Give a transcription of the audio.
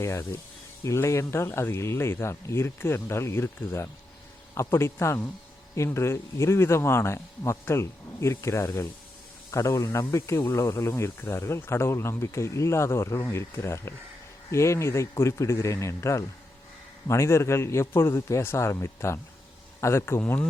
கிடையாது. இல்லை என்றால் அது இல்லைதான், இருக்கு என்றால் இருக்குதான். அப்படித்தான் இன்று இருவிதமான மக்கள் இருக்கிறார்கள். கடவுள் நம்பிக்கை உள்ளவர்களும் இருக்கிறார்கள், கடவுள் நம்பிக்கை இல்லாதவர்களும் இருக்கிறார்கள். ஏன் இதை குறிப்பிடுகிறேன் என்றால், மனிதர்கள் எப்பொழுது பேச ஆரம்பித்தான், அதற்கு முன்.